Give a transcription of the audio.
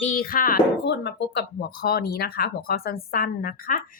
ดีค่ะ ทุกคนมาพบกับหัวข้อนี้นะคะ หัวข้อสั้นๆนะคะ